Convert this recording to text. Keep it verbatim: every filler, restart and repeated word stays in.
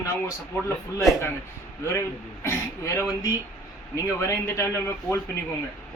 நான் உங்கள் சப்போர்ட்டில் ஃபுல்லாக இருக்காங்க. வேறு வேற வந்து நீங்கள் வர இந்த டைமில் கால் பண்ணிக்கோங்க.